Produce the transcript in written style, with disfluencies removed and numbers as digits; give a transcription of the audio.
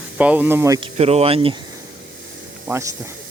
В повному екіпіруванні. Бачите.